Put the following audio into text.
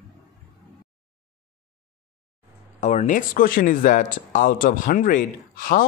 Our next question is that out of 100, how